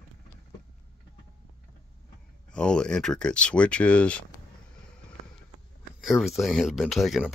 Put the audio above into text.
All the intricate switches. Everything has been taken